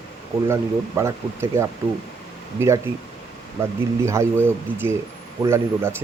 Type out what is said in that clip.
Kalyani road, Barrackpore থেকে up to Birati বা Delhi highway অবধি যে কল্যাণী রোড আছে।